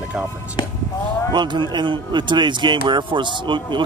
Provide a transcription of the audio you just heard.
The conference. Yeah. Well, in today's game where Air Force, what